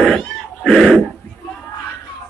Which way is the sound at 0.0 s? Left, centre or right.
Centre.